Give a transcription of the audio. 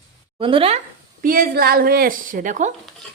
বন্ধুরা, পেঁয়াজ লাল হয়ে এসছে দেখো।